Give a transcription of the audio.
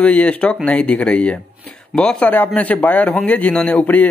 हुए ये स्टॉक नहीं दिख रही है। बहुत सारे आप में से बायर होंगे जिन्होंने ऊपरी